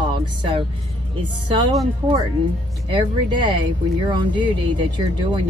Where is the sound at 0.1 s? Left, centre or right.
Centre.